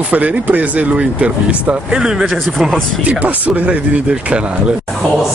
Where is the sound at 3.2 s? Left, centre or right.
Right.